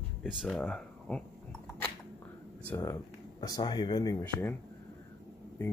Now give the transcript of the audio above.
It's a Asahi vending machine. You can